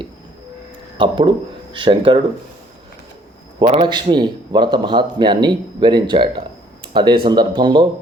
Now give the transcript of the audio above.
అప్పుడు శంకరుడు వరలక్ష్మి వ్రత మహాత్మ్యాన్ని వివరించాడట. అదే సందర్భంలో.